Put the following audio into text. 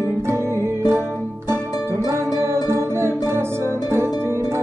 Το μάγαρον έπιασαν.